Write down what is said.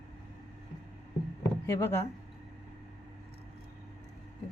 हे बघा.